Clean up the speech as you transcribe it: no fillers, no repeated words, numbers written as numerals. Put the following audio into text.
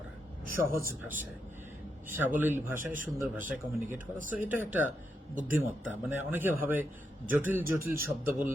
সহজ ভাষায়, সাবলীল ভাষায়, সুন্দর ভাষায় কমিউনিকেট করা। সো এটা একটা বুদ্ধিমত্তা। মানে অনেকে ভাবে জটিল জটিল শব্দ বললে।